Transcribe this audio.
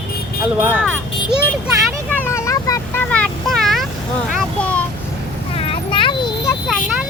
ಅಲ್ವಾ? ಇವ್ರ ಗಾಡಿಗಳೆಲ್ಲ ಬರ್ತಾವ ಅಡ್ಡ. ಅದೇ ನಾವ್ ಹಿಂಗೆ ಸಣ್ಣ.